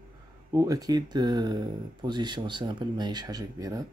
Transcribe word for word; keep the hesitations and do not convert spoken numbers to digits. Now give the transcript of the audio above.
وأكيد position simple، ماهيش حاجة كبيرة.